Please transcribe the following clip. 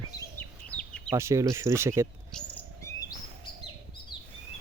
পাশে হলো সরিষা ক্ষেত।